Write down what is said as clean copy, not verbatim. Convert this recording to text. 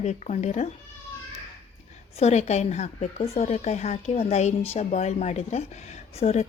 ಇಟ್ಕೊಂಡಿರೋ ಸೋರೆಕಾಯಿನ ಹಾಕಬೇಕು. ಸೋರೆಕಾಯಿ ಹಾಕಿ ಒಂದು 5 ನಿಮಿಷ ಬಾಯ್ಲ್ ಮಾಡಿದರೆ ಸೋರೆ.